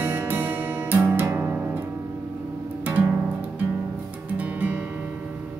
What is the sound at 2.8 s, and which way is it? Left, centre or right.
Music, right.